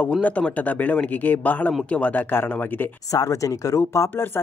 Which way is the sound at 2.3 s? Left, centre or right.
Left.